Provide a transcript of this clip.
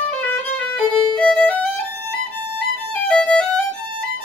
(no speech)